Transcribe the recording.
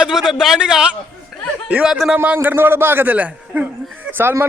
ಅದ್ಭುತ ದಾಂಡಿಗ ಇವತ್ತು ನಮ್ಮ ಅಂಗಡಿ ನೋಡ ಭಾಗದಲ್ಲ ಸಲ್ಮಾನ್.